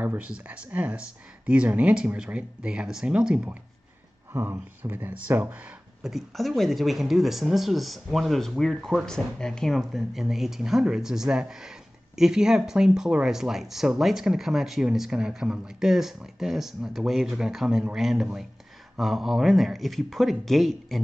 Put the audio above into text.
Versus SS, these are enantiomers, right? They have the same melting point. Something like that. So, but the other way that we can do this, and this was one of those weird quirks that came up in the 1800s, is that if you have plane polarized light, so light's going to come at you and it's going to come in like this and like this, and the waves are going to come in randomly, all in there. If you put a gate in